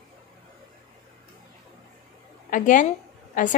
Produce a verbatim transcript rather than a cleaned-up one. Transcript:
Again, as a